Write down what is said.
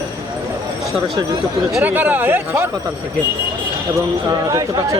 সরাসরি যুক্ত করেছি হাসপাতাল থেকে এবং দেখতে পাচ্ছেন।